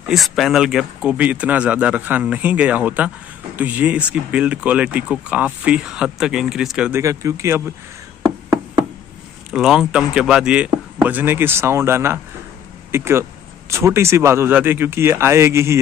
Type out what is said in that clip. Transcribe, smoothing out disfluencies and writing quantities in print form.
इस panel gap को भी इतना ज़्यादा रखा नहीं गया होता तो ये इसकी बिल्ड क्वालिटी को काफ़ी हद तक इंक्रीज कर देगा, क्योंकि अब लॉन्ग टर्म के बाद ये बजने की साउंड आना एक छोटी सी बात हो जाती है, क्योंकि ये आएगी ही।